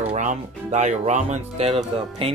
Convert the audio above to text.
diorama instead of the paint.